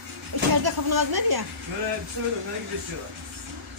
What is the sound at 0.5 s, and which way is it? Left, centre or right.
Speech, right.